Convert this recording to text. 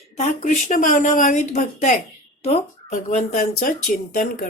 तर हा कृष्ण भावनाभावित भक्त आहे, तो भगवंतांचं चिंतन करतो.